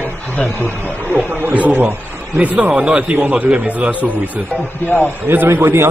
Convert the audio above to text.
真的很舒服。很舒服啊！每次段考完都来剃光头，就可以每次都来舒服一次。不要，因为这边规定要。